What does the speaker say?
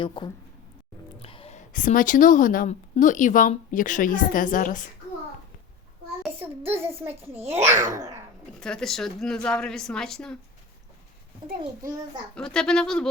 Смачного нам, ну і вам, якщо їсте зараз. Суп дуже смачний. Та ти що, динозаврові смачно? Де мій динозавр? У тебе на футбол.